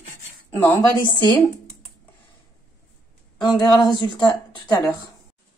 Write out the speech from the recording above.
Bon, on va laisser. On verra le résultat tout à l'heure.